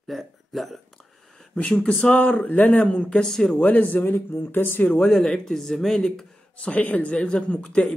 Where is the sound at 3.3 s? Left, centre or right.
Centre.